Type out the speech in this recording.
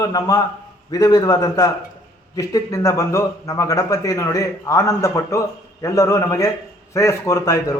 ನಮ್ಮ ವಿಧ ವಿಧವಾದಂಥ ಡಿಸ್ಟಿಕ್ನಿಂದ ಬಂದು ನಮ್ಮ ಗಣಪತಿಯನ್ನು ನೋಡಿ ಆನಂದಪಟ್ಟು ಎಲ್ಲರೂ ನಮಗೆ ಶ್ರೇಯಸ್ಸು ಕೋರ್ತಾ ಇದ್ದರು.